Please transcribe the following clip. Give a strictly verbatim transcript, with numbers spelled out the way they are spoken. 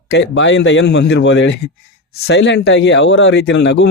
ಕೈ ಬಾಯಿಂದ ಏನು ಬಂದಿರ್ಬೋದು ಹೇಳಿ? ಸೈಲೆಂಟಾಗಿ ಅವರ ರೀತಿಯಲ್ಲಿ ನಗು.